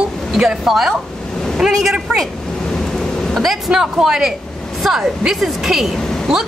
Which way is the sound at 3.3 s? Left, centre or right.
Centre.